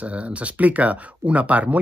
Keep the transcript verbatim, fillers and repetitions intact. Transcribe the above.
Ens explica una part molt